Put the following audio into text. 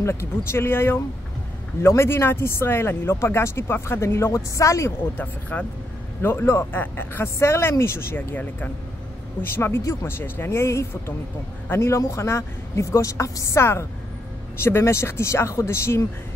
לקיבוץ שלי היום. לא מדינת ישראל, אני לא פגשתי פה אף אחד, אני לא רוצה לראות אף אחד. לא, לא, חסר להם מישהו שיגיע לכאן. הוא ישמע בדיוק מה שיש לי, אני אעיף אותו מפה. אני לא מוכנה לפגוש אף שר שבמשך 9 חודשים.